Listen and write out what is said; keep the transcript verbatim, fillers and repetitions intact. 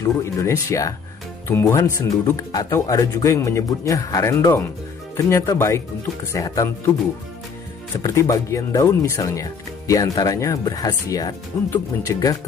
Seluruh Indonesia, tumbuhan senduduk atau ada juga yang menyebutnya harendong, ternyata baik untuk kesehatan tubuh. Seperti bagian daun misalnya, diantaranya berkhasiat untuk mencegah.